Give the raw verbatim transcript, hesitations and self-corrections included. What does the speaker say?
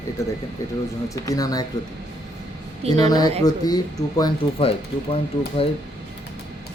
এটা দেখেন, এটার ওজন হচ্ছে তিন আনা এক রতি। তিন আনা এক রতি, two point two five, two point two five.